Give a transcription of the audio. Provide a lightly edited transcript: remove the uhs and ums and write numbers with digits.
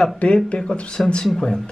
P450.